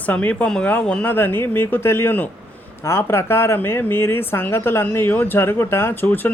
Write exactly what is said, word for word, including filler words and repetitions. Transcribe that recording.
సమీపముగా ఉన్నదని మీకు తెలియును. ఆ ప్రకారమే మీరీ సంగతులన్నియు జరుగుట చూచు.